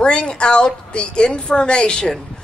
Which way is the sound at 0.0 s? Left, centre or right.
Left.